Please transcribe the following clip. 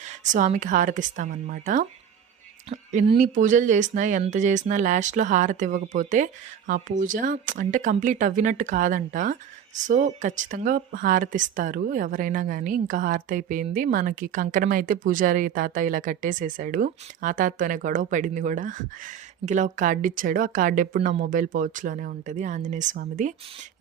స్వామికి హారతిస్తామన్నమాట. ఎన్ని పూజలు చేసినా, ఎంత చేసినా లాస్ట్లో హారతి ఇవ్వకపోతే ఆ పూజ అంటే కంప్లీట్ అవ్వినట్టు కాదంట. సో ఖచ్చితంగా హారతిస్తారు ఎవరైనా కానీ. ఇంకా హారతి అయిపోయింది. మనకి కంకణం అయితే పూజారి తాత ఇలా కట్టేసేసాడు. ఆ తాతతోనే గొడవ పడింది కూడా. ఇంక ఇలా ఒక కార్డు ఇచ్చాడు. ఆ కార్డు ఎప్పుడు నా మొబైల్ పౌచ్లోనే ఉంటుంది ఆంజనేయ స్వామిది.